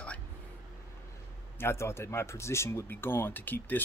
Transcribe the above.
I thought that my position would be gone to keep this.